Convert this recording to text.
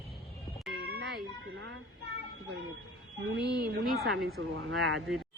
என்ன இருக்குன்னா பாருங்க, முனிசாமின்னு சொல்லுவாங்க அது.